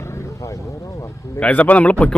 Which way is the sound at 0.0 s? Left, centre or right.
Left.